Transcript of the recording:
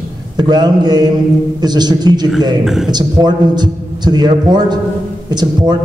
The ground game is a strategic game. It's important to the airport. It's important.